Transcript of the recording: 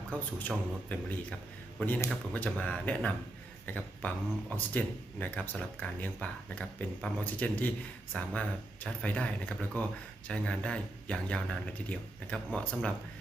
เข้าสู่ช่องโน้ตแฟมิลี่ครับวันนี้นะครับผมก็จะมาแนะนำนะครับปั๊มออกซิเจนนะครับสำหรับการเลี้ยงปลานะครับเป็นปั๊มออกซิเจนที่สามารถชาร์จไฟได้นะครับแล้วก็ใช้งานได้อย่างยาวนานเลยทีเดียวนะครับเหมาะสำหรับ